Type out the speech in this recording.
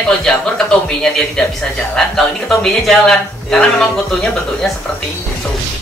Kalau jamur ketombenya dia tidak bisa jalan, kalau ini ketombenya jalan. Karena memang kutunya bentuknya seperti itu.